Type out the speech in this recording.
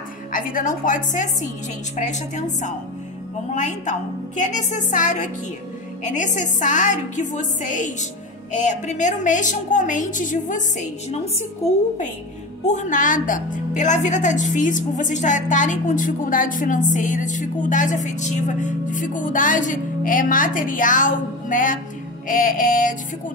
A vida não pode ser assim, gente, preste atenção. Vamos lá então. O que é necessário aqui? É necessário que vocês primeiro mexam com a mente de vocês. Não se culpem por nada. Pela vida tá difícil, por vocês estarem com dificuldade financeira, dificuldade afetiva, dificuldade material, né? Dificuldade.